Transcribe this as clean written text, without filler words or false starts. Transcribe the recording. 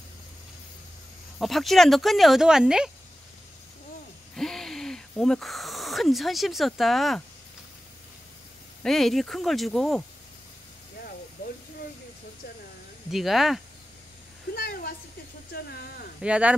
박쥐란 너 끝내 얻어왔네? 오메 큰 선심 썼다. 예, 이렇게 큰 걸 주고. 야, 머리 털어주고 줬잖아. 네가? 그날 왔을 때 줬잖아. 야, 나는.